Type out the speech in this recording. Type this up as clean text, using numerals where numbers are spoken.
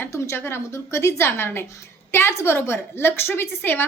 तुमच्या घरामधून कधीच जाणार नाही. त्याचबरोबर लक्ष्मीची सेवा.